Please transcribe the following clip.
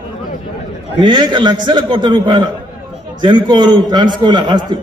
అనేక లక్షల కోట్ల రూపాయల జెన్కోలు, ట్రాన్స్కోల ఆస్తులు.